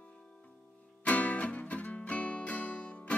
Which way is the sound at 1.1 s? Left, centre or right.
Left.